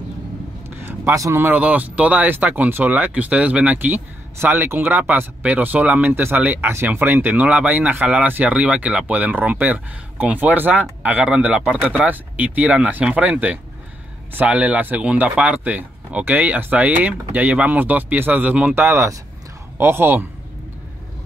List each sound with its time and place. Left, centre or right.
0.7 s a sound: right
1.5 s speech: right
5.4 s speech: right
8.5 s speech: right
12.1 s speech: right
18.9 s speech: right